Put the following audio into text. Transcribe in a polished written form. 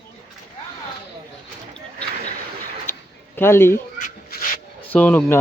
Kali. Sunog na.